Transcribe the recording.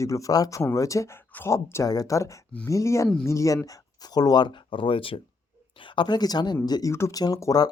যেগুলো প্ল্যাটফর্ম রয়েছে, সব জায়গায় তার million million follower রয়েছে। আপনারা কি জানেন যে ইউটিউব চ্যানেল করার